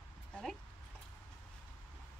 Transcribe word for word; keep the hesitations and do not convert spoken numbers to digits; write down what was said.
Ready?